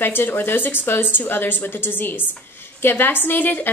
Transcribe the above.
Infected or those exposed to others with the disease. Get vaccinated.